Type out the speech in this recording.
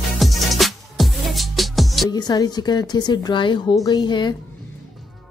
ये सारी चिकन अच्छे से ड्राई हो गई है।